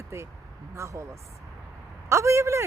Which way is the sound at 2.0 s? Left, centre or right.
Right.